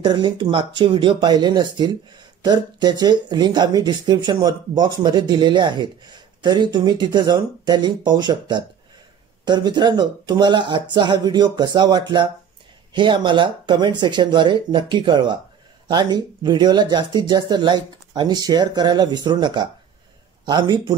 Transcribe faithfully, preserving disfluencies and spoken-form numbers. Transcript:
Interlinked मागचे video पाहिले नसतील तर त्याचे लिंक आम्ही डिस्क्रिप्शन बॉक्समध्ये दिलेले आहेत, तरी तुम्ही तिथे जाऊन त्या लिंक पाहू शकतात. तर मित्रांनो, तुम्हाला आजचा हा व्हिडिओ कसा वाटला हे आम्हाला कमेंट सेक्शनद्वारे नक्की कळवा आणि व्हिडिओला जास्तीत जास्त लाईक आणि शेअर करायला विसरू नका. आम्ही पुन्हा.